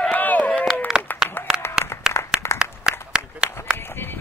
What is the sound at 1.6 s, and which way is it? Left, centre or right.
Applause, left.